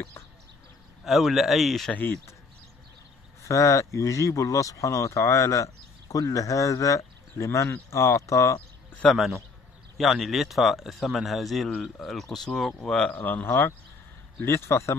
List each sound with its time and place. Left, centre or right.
1.0 s speech: centre
3.4 s speech: left
9.1 s speech: centre
13.1 s speech: left